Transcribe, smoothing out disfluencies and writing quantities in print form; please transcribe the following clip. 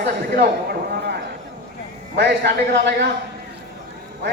65 kilo. Mahesh Kandekar आलाय का?